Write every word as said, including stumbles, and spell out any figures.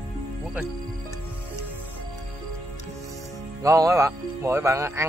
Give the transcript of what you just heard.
Quất đi. Ngon quá bạn, mời bạn ăn.